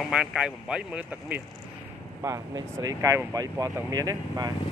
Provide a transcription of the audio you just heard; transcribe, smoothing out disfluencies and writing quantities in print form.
បាន98មើលទឹកមាសបាទនេះសេរី98ពណ៌ទឹកមាសនេះបាទ។